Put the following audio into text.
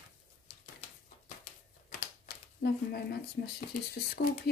Love and romance messages for Scorpio.